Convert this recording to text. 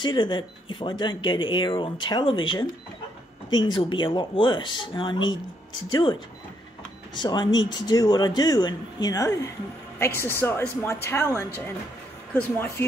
Consider that if I don't go to air on television, things will be a lot worse, and I need to do it. So I need to do what I do and, you know, exercise my talent, and because my future.